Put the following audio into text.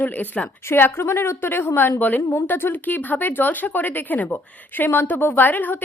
ইসলাম। সেই আক্রমণের উত্তরে হুমায়ুন বলেন, মুমতাজুল কিভাবে জলসা করে দেখে নেব। সেই মন্তব্য ভাইরাল হতে।